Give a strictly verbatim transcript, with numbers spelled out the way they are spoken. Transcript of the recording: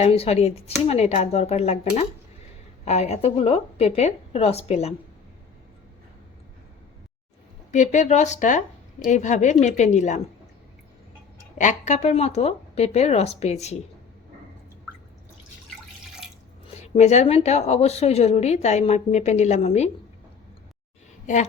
আমি সরিয়ে দিচ্ছি, মানে এটা আর দরকার লাগবে না। আর এতগুলো পেঁপের রস পেলাম। পেঁপের রসটা এইভাবে মেপে নিলাম। এক কাপের মতো পেঁপের রস পেয়েছি। মেজারমেন্টটা অবশ্যই জরুরি, তাই মেপে নিলাম আমি। এক।